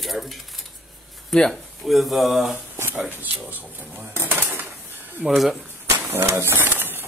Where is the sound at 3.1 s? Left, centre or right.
Right.